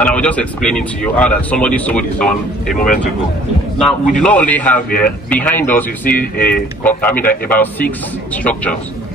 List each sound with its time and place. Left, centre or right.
0.0 s a man's voice: centre
2.7 s speech: left
3.7 s a man's voice: centre